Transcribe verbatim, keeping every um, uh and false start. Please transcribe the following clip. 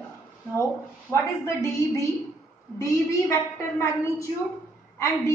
Now what is the D B? D B vector magnitude and.